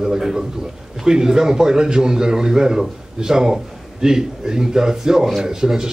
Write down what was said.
Dell'agricoltura. E quindi dobbiamo poi raggiungere un livello, diciamo, di interazione, se necessario.